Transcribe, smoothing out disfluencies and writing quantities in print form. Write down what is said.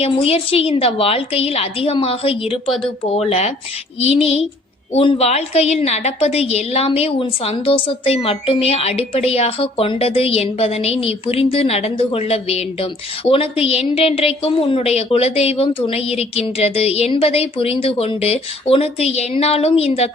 முயற்சி இந்த வாழ்க்கையில் அதிகமாக இருப்பது போல இனி உன் வாழ்க்கையில் நடப்பது எல்லாமே உன் சந்தோஷத்தை மட்டுமே அடிப்படையாக கொண்டது என்பதனை நீ புரிந்து நடந்து கொள்ள வேண்டும். உனக்கு என்றென்றைக்கும் உன்னுடைய குலதெய்வம் துணை இருக்கின்றது என்பதை புரிந்து கொண்டு உனக்கு என்னாலும் இந்த